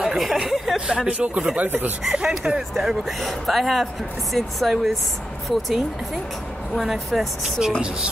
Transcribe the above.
It's awkward for both of us. I know, it's terrible. But I have, since I was 14, I think, when I first saw... Jesus.